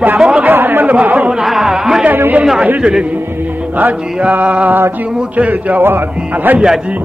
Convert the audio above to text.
Babban magana mallam mutum mutanen gwamna a Hijo ne su. Hajiya ji muke jawabi. Alhaji Yaji.